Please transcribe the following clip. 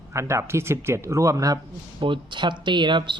อันดับที่ 17 ร่วมนะครับโปรแชตตี้นะครับ